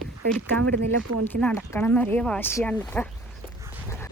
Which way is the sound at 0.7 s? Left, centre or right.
Right.